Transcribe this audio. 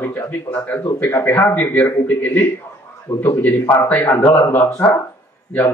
Cabai pelatihan itu PKP hadir di Republik ini untuk menjadi partai andalan bangsa yang